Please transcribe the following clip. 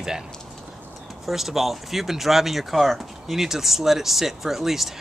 Then. First of all, if you've been driving your car, you need to let it sit for at least